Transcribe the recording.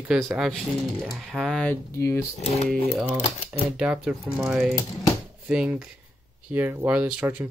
Because I actually had used an adapter for my thing here, wireless charging.